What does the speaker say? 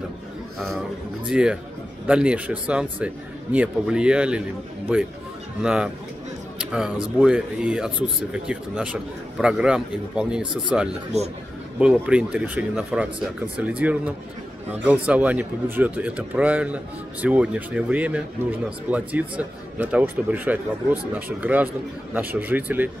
Где дальнейшие санкции не повлияли ли бы на сбои и отсутствие каких-то наших программ и выполнение социальных норм. Было принято решение на фракции о консолидированном голосовании по бюджету. Это правильно. В сегодняшнее время нужно сплотиться для того, чтобы решать вопросы наших граждан, наших жителей.